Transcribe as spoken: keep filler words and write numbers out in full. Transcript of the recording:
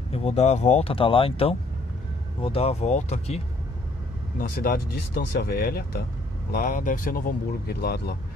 Eu vou dar a volta, tá lá então. Vou dar a volta aqui na cidade de Estância Velha, tá? Lá deve ser Novo Hamburgo, aquele lado lá.